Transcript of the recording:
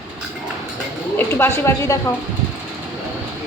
একটু বাঁশি বাজিয়ে দেখাও।